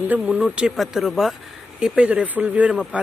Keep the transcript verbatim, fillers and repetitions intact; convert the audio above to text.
வந்து முந்நூற்றி பத்து ரூபாய். இப்போ இதோடைய ஃபுல் வியூ நம்ம.